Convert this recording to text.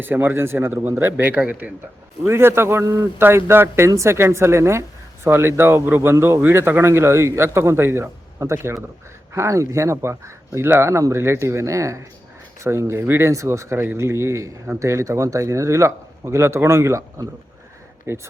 Emergency ಏನಾದರೂ ಬಂದರೆ ಬೇಕಾಗುತ್ತೆ ಅಂತ. ವೀಡಿಯೋ ತಗೊಳ್ತಾ ಇದ್ದ 10 ಸೆಕೆಂಡ್ಸಲ್ಲೇ ಸೊ ಅಲ್ಲಿದ್ದ ಒಬ್ಬರು ಬಂದು, "ವೀಡಿಯೋ ತಗೊಳಂಗಿಲ್ಲ, ಯಾಕೆ ತಗೊತಾ ಇದ್ದೀರಾ?" ಅಂತ ಕೇಳಿದ್ರು. ಹಾಂ, ಇದೇನಪ್ಪ, ಇಲ್ಲ, ನಮ್ಮ ರಿಲೇಟಿವೇನೇ, ಸೊ ಹಿಂಗೆ ಎವಿಡೆನ್ಸ್ಗೋಸ್ಕರ ಇರಲಿ ಅಂತ ಹೇಳಿ ತಗೊತಾ ಇದ್ದೀನಿ ಅಂದರೆ, ಇಲ್ಲ ಹೋಗಿಲ್ಲ, ತೊಗೊಳಂಗಿಲ್ಲ ಅಂದರು. ಇಟ್ಸ್.